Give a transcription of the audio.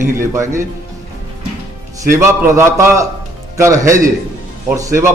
नहीं ले पाएंगे। सेवा प्रदाता कर है ये, और सेवा।